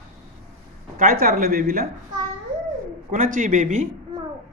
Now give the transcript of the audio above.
काय चारलं बेबीला? कोणाची बेबी?